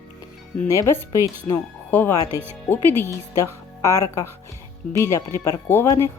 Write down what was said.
Небезпечно ховатись у під'їздах, арках, біля припаркованих.